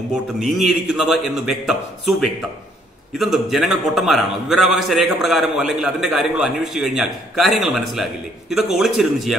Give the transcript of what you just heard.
മുമ്പോട്ട് നീങ്ങിയിരിക്കുന്നത് എന്ന് വ്യക്തം, സുവ്യക്തം. ഇതെന്തും ജനങ്ങൾ പൊട്ടന്മാരാണോ? വിവരാവകാശ രേഖ പ്രകാരമോ അല്ലെങ്കിൽ അതിന്റെ കാര്യങ്ങളോ അന്വേഷിച്ചു കഴിഞ്ഞാൽ കാര്യങ്ങൾ മനസ്സിലാകില്ലേ? ഇതൊക്കെ ഒളിച്ചിരുന്ന് ചെയ്യാൻ.